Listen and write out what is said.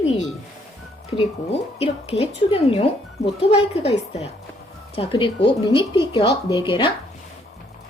그리고 이렇게 추격용 모터바이크가 있어요. 자, 그리고 미니 피규어 4개랑.